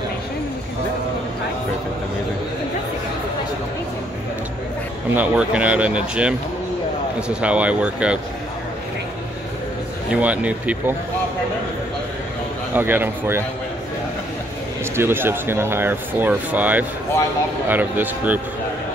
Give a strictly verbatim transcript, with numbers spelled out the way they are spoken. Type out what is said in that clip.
Perfect, amazing. Fantastic. It was a pleasure to meet you. I'm not working out in the gym. This is how I work out. You want new people? I'll get them for you. This dealership's gonna hire four or five out of this group.